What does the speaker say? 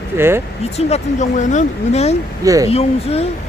예. 2층 같은 경우에는 은행, 예. 미용실,